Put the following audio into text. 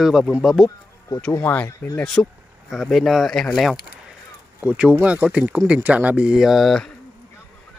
Vào vườn bơ búp của chú Hoài bên này xúc bên E Leo của chú có tình trạng là bị.